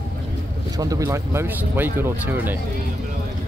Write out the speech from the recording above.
Which one do we like most? Waygirl or Tyranny?